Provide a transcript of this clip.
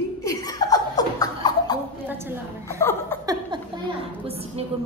बहुत अच्छा लग रहा है। कुछ सीखने को।